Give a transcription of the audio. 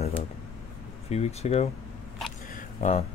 It up a few weeks ago.